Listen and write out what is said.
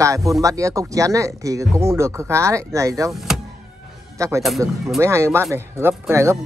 Cài phun bát đĩa cốc chén ấy thì cũng được khá đấy. Này đâu chắc phải tập được mười mấy hai bát này, gấp cái này gấp.